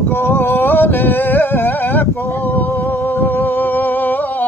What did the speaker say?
Ko le ko.